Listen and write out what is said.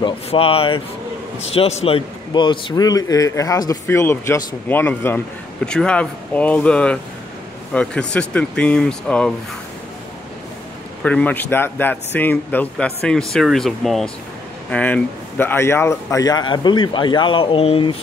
Belt 5. It's just like, well, it's really, it has the feel of just one of them, but you have all the consistent themes of pretty much that same series of malls. And the Ayala, I believe Ayala owns.